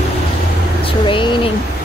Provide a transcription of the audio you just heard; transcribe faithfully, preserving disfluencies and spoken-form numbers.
It's raining.